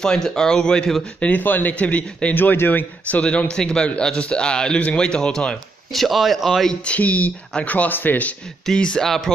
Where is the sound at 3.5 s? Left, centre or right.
Centre.